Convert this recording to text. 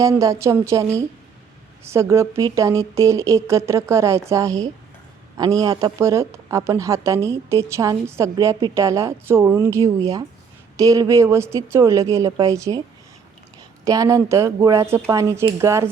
पहिल्यांदा चमच्यानी सगळं पीठ आणि तेल एकत्र करायचं आहे आणि आता परत आपण हाताने ते छान सगळ्या पिठाला चोळून घेऊया. तेल व्यवस्थित चोळलं गेलं पाहिजे. त्यानंतर गुळाचं पाणी जे गार.